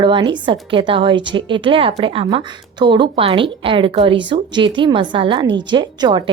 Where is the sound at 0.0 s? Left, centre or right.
Right.